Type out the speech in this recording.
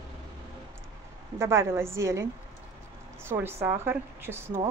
Добавила зелень, соль, сахар, чеснок.